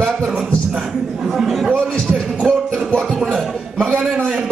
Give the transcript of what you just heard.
Paper வந்துச்சுன்னா police station கோர்ட்டுக்கு போறதுக்குள்ள மகனே நான் என்.